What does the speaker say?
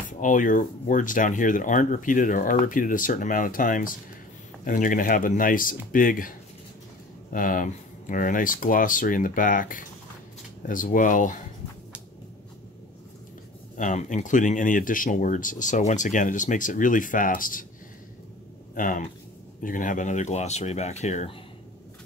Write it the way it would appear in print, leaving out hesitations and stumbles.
All your words down here that aren't repeated or are repeated a certain amount of times, and then you're going to have a nice big or a nice glossary in the back as well, including any additional words. So once again, it just makes it really fast. You're going to have another glossary back here.